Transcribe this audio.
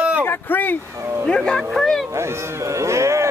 You got cream. You got cream. Nice. Yeah.